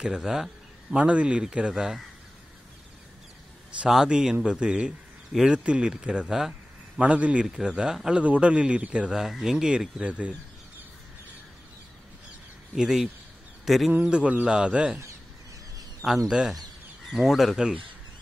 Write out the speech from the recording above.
இருக்கிறதா, மனதில் இருக்கிறதா? சாதி என்பது எழுத்தில் இருக்கிறதா, மனதில் இருக்கிறதா, அல்லது உடலில் இருக்கிறதா? எங்கே இருக்கிறது? இதை தெரிந்து கொள்ளாத அந்த மூடர்கள்.